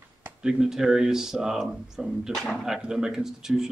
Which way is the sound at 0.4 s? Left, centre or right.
Centre.